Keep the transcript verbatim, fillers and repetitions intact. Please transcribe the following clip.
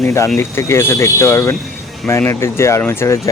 আপনি ডান দিক থেকে এসে দেখতে পারবেন ম্যাগনেটের যে আর্মেচারের।